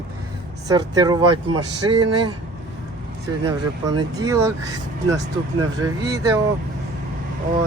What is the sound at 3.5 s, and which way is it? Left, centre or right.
Speech, centre.